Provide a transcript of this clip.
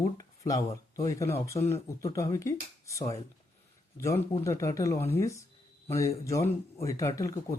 Wood, flower. তো এখানে option উত্তরটা হবে কি? Soil. John put the turtle on his, মানে জন ওই টার্টেলকে।